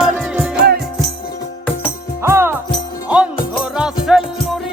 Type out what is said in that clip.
হ্যাঁ, অন্ধ রাসেল।